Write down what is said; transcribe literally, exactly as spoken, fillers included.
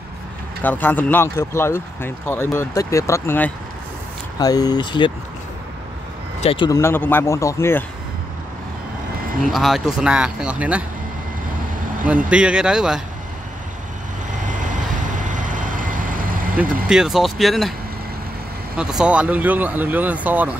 ការដ្ឋានសំណង់ធ្វើផ្លូវហើយថតឲ្យមើលបន្តិចពេលព្រឹកហ្នឹងហើយហើយឆ្លៀតចែកជូនដំណឹងដល់ពុកម៉ែបងប្អូនទាំងគ្នាហើយទស្សនាទាំងអស់គ្នាណាមិនទាគេទៅបាទនឹងទាតសស្ពាននេះណាតសអាលឿងលឿងលឿងលឿងសនោះ។